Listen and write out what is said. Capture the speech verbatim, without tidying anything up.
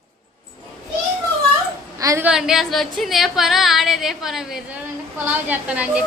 అదిగోండి, అసలు వచ్చింది ఏ పనో ఆడేది ఏ పనో మీరు చూడండి. పులావ్ చేస్తానని చెప్పి.